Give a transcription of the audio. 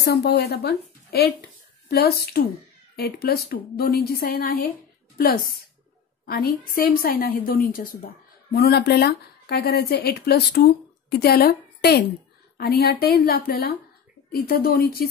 सम पाहूयात आपण. 8 plus 2, 8 plus 2, दोन्हींची sign आहे प्लस आणि सेम साईन आहे दोन्हींच्या सुद्धा, म्हणून आपल्याला काय करायचं? 8 प्लस 2 किती आलं? 10. आणि ह्या 10ला आपल्याला इथं दोन्हीची.